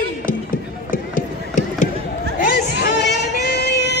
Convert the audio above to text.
اصحى يا نايم.